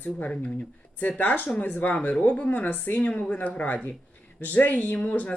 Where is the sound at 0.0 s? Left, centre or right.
Left.